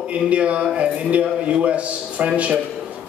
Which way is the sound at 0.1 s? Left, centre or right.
Right.